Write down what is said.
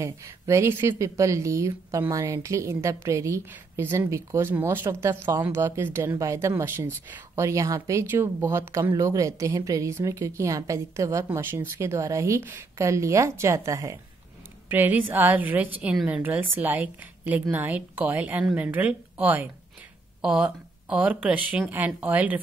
Very few people live permanently in the prairie region because most of the farm work is done by the machines. और यहाँ पे जो बहुत कम लोग रहते हैं प्रेरीज में, क्योंकि यहाँ पे अधिकतर वर्क मशीन्स के द्वारा ही कर लिया जाता है। Prairies are rich in minerals like lignite, coal and mineral oil और crushing and oil.